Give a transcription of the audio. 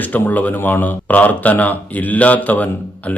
ഇഷ്ടമുള്ളവനുമാണ്. പ്രാർത്ഥന ഇല്ലാത്തവൻ.